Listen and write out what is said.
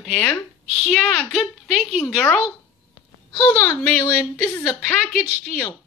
Pan? Yeah, good thinking, girl. Hold on, Meilin. This is a package deal.